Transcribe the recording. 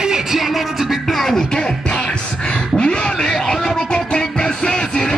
Tí Ọlọ́run ti fi dán wò tó pass lónìí, Ọlọ́run kò compensate rẹ.